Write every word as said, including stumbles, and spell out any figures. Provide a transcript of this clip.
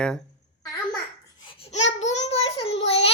ஆமா, நான் பொம்மை சொல்லும்போது.